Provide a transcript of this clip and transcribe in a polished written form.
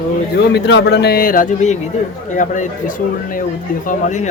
તો જો મિત્રો, આપણને રાજુભાઈએ કીધું કે આપણે ત્રિશુલ ને એવું બધું દેખવા મળ્યું છે.